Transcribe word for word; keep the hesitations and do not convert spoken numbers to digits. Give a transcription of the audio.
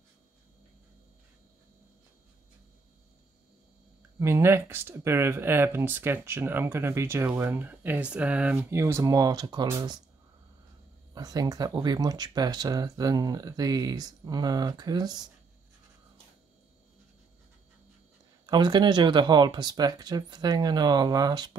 My next bit of urban sketching I'm going to be doing is um, using watercolours. I think that will be much better than these markers. I was going to do the whole perspective thing and all that,